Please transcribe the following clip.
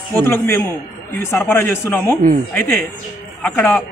కోతులకు మేము ఇవి సరఫరా చేస్తున్నాము. అయితే అక్కడ